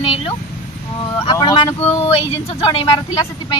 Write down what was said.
ନେଲୁ। ଆପଣମାନଙ୍କୁ ଏଇ ଜିନିଷ ଜଣେଇବାର ଥିଲା, ସେଥିପାଇଁ।